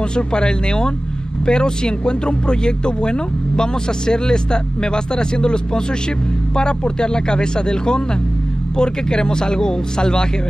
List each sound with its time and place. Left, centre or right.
0.1 s speech: left